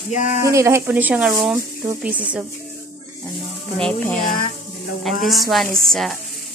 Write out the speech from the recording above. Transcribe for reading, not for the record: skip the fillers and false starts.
Kini lahi po ni siya nga room, two pieces of ano, pinaypay. And this one is